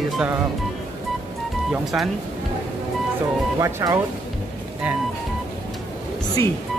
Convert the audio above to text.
Sa Yongsan. So watch out and see.